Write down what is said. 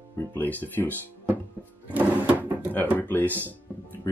Replace the fuse. Replace.